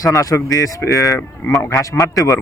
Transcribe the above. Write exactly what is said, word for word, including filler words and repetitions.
নাশক দিয়ে ঘাস মারতে পারবো।